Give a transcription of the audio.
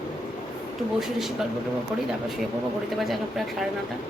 একটু বসে টসে গল্প টল্প করি, তারপর শুয়ে পড়বো। ঘড়িতে বাজে এখন প্রায় 9:30।